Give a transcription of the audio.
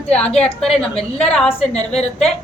ಹಾಗೆ ಆಗ್ತಾರೆ, ನಮ್ಮೆಲ್ಲರ ಆಸೆ ನೆರವೇರುತ್ತೆ.